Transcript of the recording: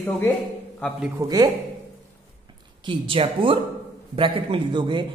लिखोगे? आप लिखोगे कि जयपुर, ब्रैकेट में लिख दोगे।